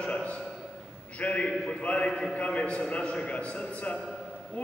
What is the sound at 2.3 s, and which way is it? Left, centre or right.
A man's voice, left.